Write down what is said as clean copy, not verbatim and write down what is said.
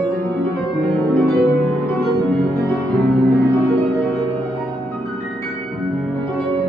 (no speech)